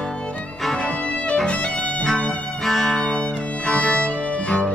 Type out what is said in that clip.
(no speech)